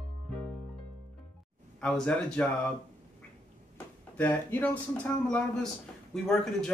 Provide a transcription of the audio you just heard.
I was at a job that, you know, sometimes a lot of us, we work at a job.